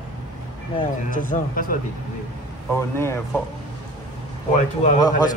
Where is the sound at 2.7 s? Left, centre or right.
Centre.